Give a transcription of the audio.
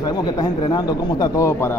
Sabemos que estás entrenando, ¿cómo está todo para